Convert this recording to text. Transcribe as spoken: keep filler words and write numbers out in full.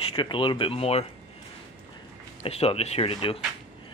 Stripped a little bit more. I still have this here to do.